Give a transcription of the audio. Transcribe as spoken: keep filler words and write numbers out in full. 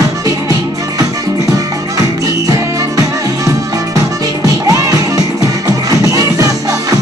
Beat, beat. Sad girl. Beat, beat. Hey, hey, mister.